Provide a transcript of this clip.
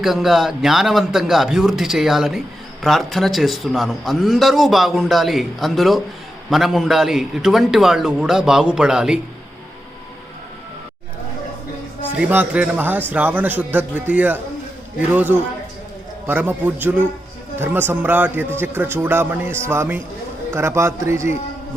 జ్ఞానవంతంగా అభివృద్ధి చేయాలని ప్రార్థన చేస్తున్నాను. అందరూ బాగుండాలి, అందులో మనం ఉండాలి, ఇటువంటి వాళ్ళు కూడా బాగుపడాలి. శ్రీమాత్రే నమః. శ్రావణ శుద్ధ ద్వితీయ ఈరోజు పరమ పూజ్యులు ధర్మ సమ్రాట్ యతిచక్ర చూడామణి స్వామి కరపాత్రీజీ.